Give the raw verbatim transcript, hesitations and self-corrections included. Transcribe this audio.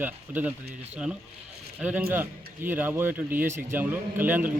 కృతజ్ఞతలు తెలియజేస్తున్నాను. అదేవిధంగా ఈ రాబోయేటువంటి డిఎస్సి ఎగ్జామ్లో కళ్యాణదుర్గం.